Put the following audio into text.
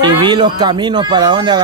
Y vi los caminos para dónde.